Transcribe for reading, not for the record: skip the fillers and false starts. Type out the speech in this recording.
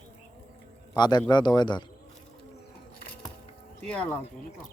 পা একবার দবাই ধর।